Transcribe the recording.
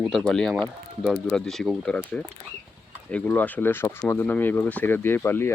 কবুতর পালি, আমার 10 জোড়া দেশি কবুতর আছে। এগুলো আসলে সবসময়ের জন্য আমি এইভাবে ছেড়ে দিয়েই পালি।